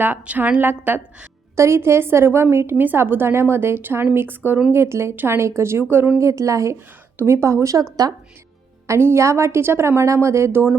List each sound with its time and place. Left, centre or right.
0.0 s a woman's voice: centre; by 7.9 s right
8.9 s a woman's voice: right